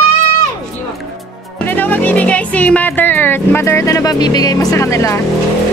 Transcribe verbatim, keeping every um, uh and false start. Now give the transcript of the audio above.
Ano daw magbibigay si Mother Earth? Mother Earth, ano ba bibigay mo sa kanila?